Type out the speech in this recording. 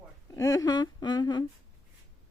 Угу.